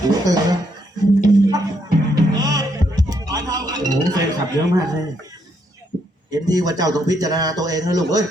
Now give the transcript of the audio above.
หูตึงนะ โอ้โหแฟนคลับเยอะมากเลย เห็นที่ว่าเจ้าต้องพิจารณาตัวเองนะลูกเอ้ย